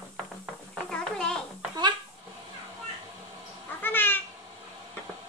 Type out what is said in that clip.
走出来，好了，好喝吗？